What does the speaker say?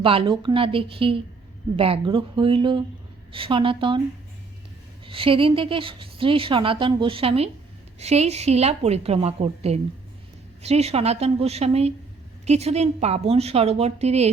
বালক না দেখি ব্যগ্র হইল সনাতন। সেদিন থেকে শ্রী সনাতন গোস্বামী সেই শিলা পরিক্রমা করতেন। শ্রী সনাতন গোস্বামী কিছুদিন পাবন সরোবর তীরে।